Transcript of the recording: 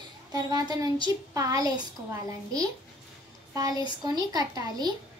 తర్వాత నుంచి పాలు వేసుకోవాలండి. పాలు వేసుకొని కట్టాలి.